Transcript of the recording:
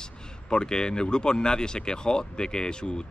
Porque en el grupo nadie se quejó de que su